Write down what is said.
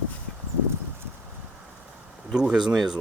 Друге знизу.